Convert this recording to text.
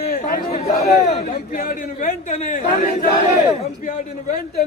Dump యార్డును వెంటనే, dump యార్డును వెంటనే.